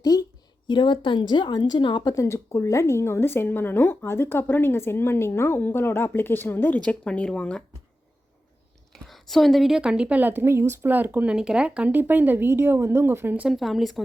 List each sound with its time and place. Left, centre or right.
0.0 s a sound: left
0.7 s a woman's voice: left
2.1 s speech: left
6.7 s speech: centre
8.9 s a woman's voice: centre; by 11.3 s right
11.3 s a woman's voice: centre; by 13.4 s right
13.5 s speech: centre